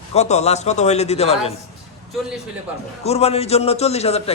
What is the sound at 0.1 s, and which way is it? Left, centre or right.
A man's voice, centre.